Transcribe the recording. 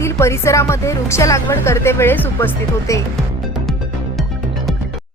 परिसरामध्ये वृक्ष लागवड करते वेळेस उपस्थित होते.